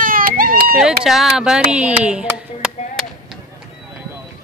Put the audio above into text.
Good job, buddy.